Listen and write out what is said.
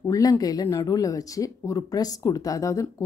உள்ளங்கையில் நடுவில் வச்சு ஒரு ப்ரெஸ் கொடுத்து, அதாவது